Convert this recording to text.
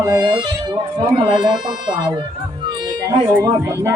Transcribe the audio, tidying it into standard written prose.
แล้ว พร้อมอะไรแล้วต้องกล่าว ให้โอวาทกับนา